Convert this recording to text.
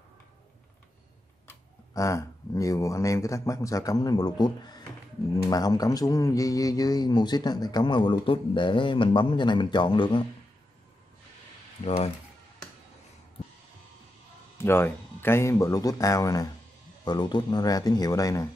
À, nhiều anh em cứ thắc mắc sao cắm đến Bluetooth mà không cắm xuống dưới music á, thì cắm vào Bluetooth để mình bấm cho này mình chọn được á. Rồi cái Bluetooth out này nè, Bluetooth nó ra tín hiệu ở đây nè.